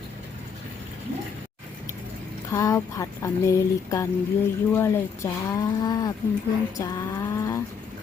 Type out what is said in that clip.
ข้าวผัดอเมริกันยั่วๆเลยจ้า เพื่อนๆจ้า